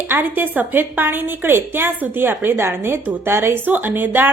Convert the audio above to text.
આ રીતે સફેદ પાણી નીકળે ત્યાં સુધી આપણે દાળને ધોતા રહીશું અને દાળ.